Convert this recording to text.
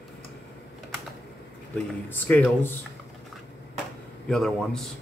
The scales, the other ones.